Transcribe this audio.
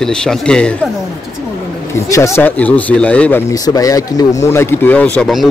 Le chanteur Kinshasa ezozela ye, bamise bayaki nde omonaki toya kozwa bango.